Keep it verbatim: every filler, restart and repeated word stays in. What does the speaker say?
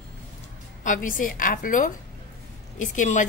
अब इसे आप लोग इसके मजे।